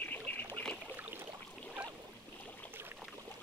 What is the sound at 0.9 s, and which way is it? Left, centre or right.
Boat, right.